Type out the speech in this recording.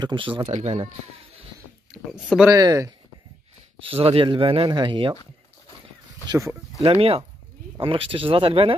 لكم الشجرة تاع البنان. صبري، الشجرة ديال البنان ها هي. شوفوا لاميا، عمرك شتي شجرة تاع البنان؟